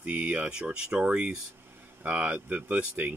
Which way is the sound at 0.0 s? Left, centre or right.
Right.